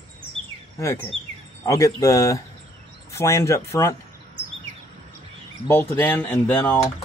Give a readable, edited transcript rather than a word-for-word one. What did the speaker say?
Okay, I'll get the flange up front bolted in, and then I'll